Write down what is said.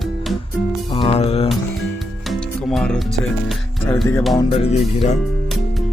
আর তোমার হচ্ছে চারিদিকে বাউন্ডারি দিয়ে ঘেরা।